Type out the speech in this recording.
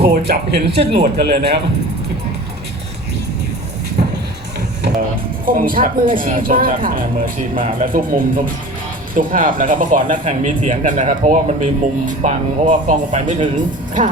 โหจับเห็นเส้นหนวดกันเลยนะครับ คมชัดมืออาชีพมากค่ะ มืออาชีพมากและทุกมุมทุกภาพนะครับเมื่อก่อนนักแข่งมีเถียงกันนะครับ เพราะว่ามันมีมุมบังเพราะว่ากล้องไปไม่ถึง ค่ะ